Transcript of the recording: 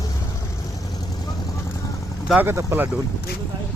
Dagat na pala doon.